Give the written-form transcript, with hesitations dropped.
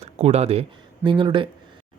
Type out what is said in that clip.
കൂടാതെ നിങ്ങളുടെ